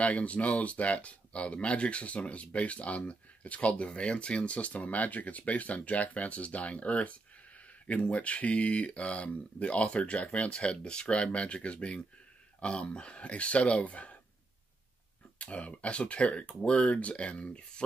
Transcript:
Dragons knows that the magic system is based on, it's called the Vancian system of magic. It's based on Jack Vance's Dying Earth, in which he, the author Jack Vance, had described magic as being a set of esoteric words and